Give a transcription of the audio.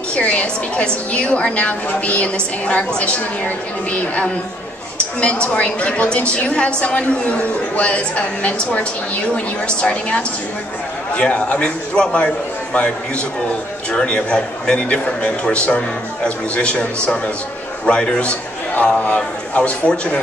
Curious because you are now going to be in this A&R position and you're going to be mentoring people. Did you have someone who was a mentor to you when you were starting out? Did you work with? Yeah, I mean, throughout my musical journey, I've had many different mentors, some as musicians, some as writers. I was fortunate.